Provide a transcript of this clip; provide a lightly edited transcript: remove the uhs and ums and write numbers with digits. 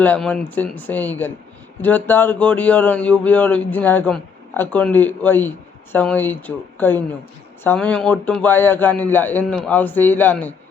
മനുഷ്യസ്നേഹികൾ. 26 കോടിയോളം രൂപയോളം ഇതിനകം അക്കൗണ്ട് വഴി സമാഹരിച്ചു കഴിഞ്ഞു. സമയം ഒട്ടും പാഴാക്കാനില്ല എന്ന അവസ്ഥയിലാണ്.